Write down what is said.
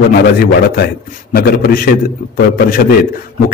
व नाराजी वाढत आहेत. नगर परिषदेत.